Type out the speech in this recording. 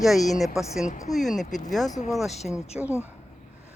Я її не пасинкую, не підв'язувала ще нічого.